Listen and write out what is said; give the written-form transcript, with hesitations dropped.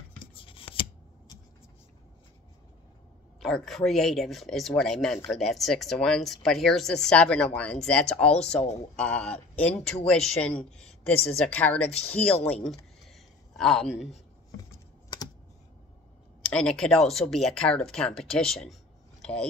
Or creative is what I meant for that Six of Wands. But here's the Seven of Wands. That's also intuition. This is a card of healing. And it could also be a card of competition. Okay.